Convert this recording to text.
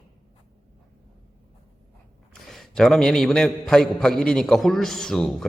자, 그럼 얘는 2분의 파이 곱하기 1이니까 홀수.